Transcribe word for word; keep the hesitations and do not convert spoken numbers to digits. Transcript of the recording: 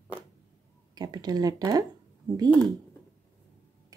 Capital letter B.